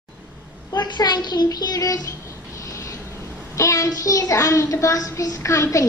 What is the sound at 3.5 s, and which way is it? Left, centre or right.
A child's voice, left.